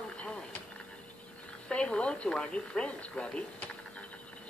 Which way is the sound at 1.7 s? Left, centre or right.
Left.